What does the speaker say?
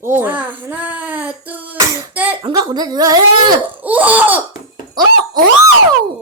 오. 자, 하나, 둘, 셋. 안 갖고 내. 오! 어, 오!